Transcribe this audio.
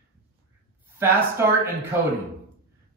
Fast start and coding.